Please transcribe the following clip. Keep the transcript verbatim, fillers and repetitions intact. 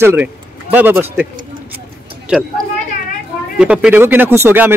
चल रहे, बस बस बस देख चल। ये पप्पी देखो कितना खुश हो गया। हमें।